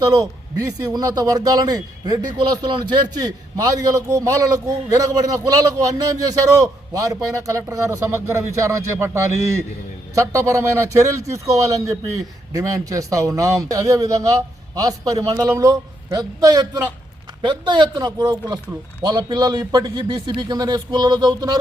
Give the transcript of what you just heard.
BC ఉన్నత వర్గాలని రెడ్డి కులస్తులను చేర్చి మాదిగలకు, మాలలకు, వెనుకబడిన కులాలకు అన్యాయం చేశారు. వారిపైన కలెక్టర్ గారు సమగ్ర విచారణ చేపట్టాలి, చట్టపరమైన చర్యలు తీసుకోవాలని చెప్పి డిమాండ్ చేస్తూ ఉన్నాం. అదేవిధంగా ఆస్పరి మండలంలో పెద్ద ఎత్తున కురవ కులస్తులు వాళ్ళ పిల్లలు ఇప్పటికీ బీసీబీ కిందనే స్కూళ్ళలో చదువుతున్నారు.